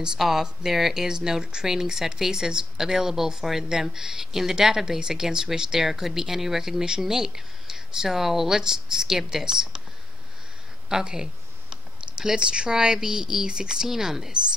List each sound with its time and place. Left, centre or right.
0.2 s speech: centre
1.0 s speech: right
10.9 s speech: right
11.7 s typing: right
12.7 s speech: right
13.8 s speech: centre